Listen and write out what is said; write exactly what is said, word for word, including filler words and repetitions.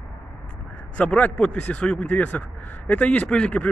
Собрать подписи в своих интересах. Это и есть признаки.